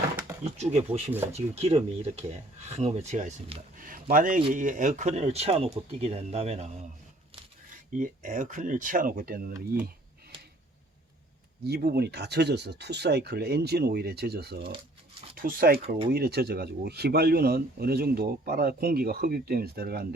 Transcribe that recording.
이쪽에 보시면 지금 기름이 이렇게 한금에 채가 있습니다. 만약에 이 에어클린을 채워놓고 뛰게 된다면은, 이 에어클린을 채워놓고 뛰면 이 부분이 다 젖어서 two cycle 엔진 오일에 젖어서 two cycle 오일에 젖어 가지고 휘발유는 어느 정도 빨아 공기가 흡입되면서 들어가는데.